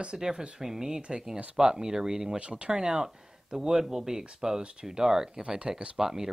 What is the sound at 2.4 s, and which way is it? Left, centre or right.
Speech, right.